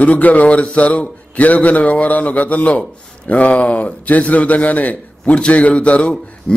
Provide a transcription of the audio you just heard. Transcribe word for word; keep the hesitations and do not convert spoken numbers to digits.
చురుగ్గా వ్యవహరిస్తారు. కీలకమైన వ్యవహారాలను గతంలో చేసిన విధంగానే పూర్తి చేయగలుగుతారు.